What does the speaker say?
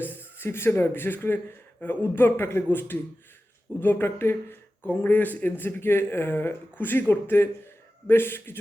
শিবসেনার বিশেষ করে উদ্ধব ঠাকরে গোষ্ঠী, উদ্ধব ঠাকরে কংগ্রেস এনসিপিকে খুশি করতে বেশ কিছু।